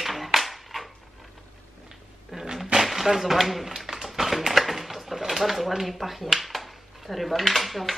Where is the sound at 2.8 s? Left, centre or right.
Centre.